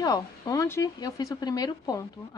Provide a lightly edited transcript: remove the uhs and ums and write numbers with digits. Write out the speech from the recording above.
Ó, onde eu fiz o primeiro ponto.